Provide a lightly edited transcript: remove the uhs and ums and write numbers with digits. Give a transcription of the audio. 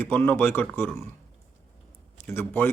পণ্য বয়কট করুন, কিন্তু।